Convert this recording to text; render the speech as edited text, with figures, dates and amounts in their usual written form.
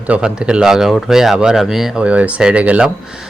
তো ওখান থেকে লগ আউট হয়ে আবার আমি ওই ওয়েবসাইটে গেলাম।